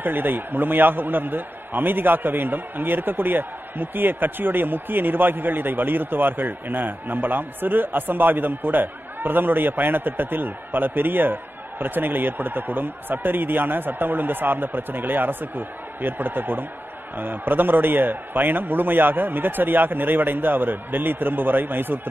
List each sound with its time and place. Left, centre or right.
0.0 s a man's voice: right